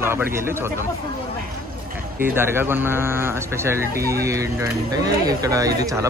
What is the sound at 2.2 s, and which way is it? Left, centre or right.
Speech, centre.